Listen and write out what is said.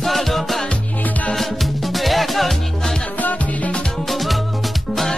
Kolobaninga ekoningana soki likambo.